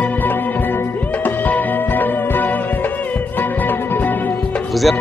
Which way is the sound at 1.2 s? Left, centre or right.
Left.